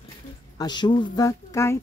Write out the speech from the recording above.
A chuva cai.